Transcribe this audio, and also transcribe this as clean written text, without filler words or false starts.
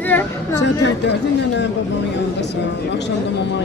Sən tək dərdin nənənin babanın yanındasan. Axşam da mamanın.